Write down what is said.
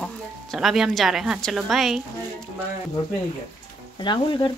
चलो अभी हम जा रहे हैं। हाँ चलो बाय। घर पे है क्या? राहुल घर।